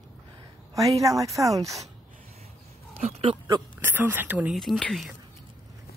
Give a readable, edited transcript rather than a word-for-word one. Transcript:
Why do you not like phones? Look, look, look. The phone's not doing anything to you.